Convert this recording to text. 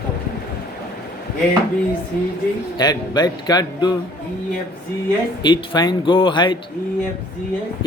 A B C D. At bite cut do. E F G H. It fine go height. E F G H.